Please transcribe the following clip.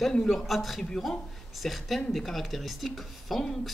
Nous leur attribuerons certaines des caractéristiques fonctionnelles.